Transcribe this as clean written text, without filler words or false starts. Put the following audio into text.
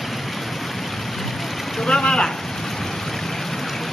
做咩啊嗱？